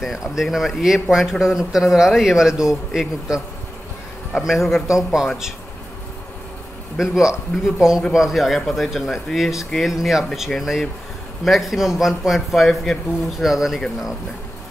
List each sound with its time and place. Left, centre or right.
0.0 s a man's voice: centre
7.0 s a man's voice: centre